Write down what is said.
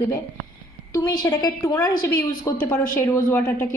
দেবে। তুমি সেটাকে টোনার হিসেবে ইউজ করতে পারো সেই রোজ ওয়াটারটাকে।